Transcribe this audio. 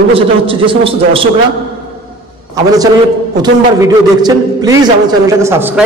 সেটা হচ্ছে যে সমস্ত দর্শকরা আমাদের চ্যানেলে প্রথমবার ভিডিও দেখছেন, প্লিজ আমাদের চ্যানেলটাকে সাবস্ক্রাইব।